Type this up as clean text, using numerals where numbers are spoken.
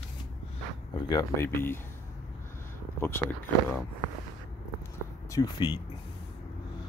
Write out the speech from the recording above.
I've got maybe, looks like 2 feet.